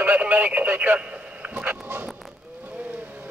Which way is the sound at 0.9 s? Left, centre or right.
Right.